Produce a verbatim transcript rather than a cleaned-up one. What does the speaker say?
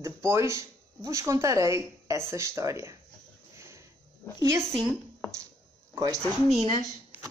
Depois vos contarei essa história. E assim, com estas meninas,